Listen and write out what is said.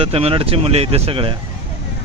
तमिळनाडूची मुले इथे सगळ्या.